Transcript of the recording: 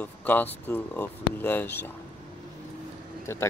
Of Castle of Lezha. To tak.